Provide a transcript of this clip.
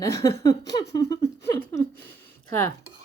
ค่ะ